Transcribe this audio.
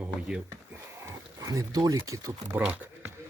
Є недоліки, тут брак.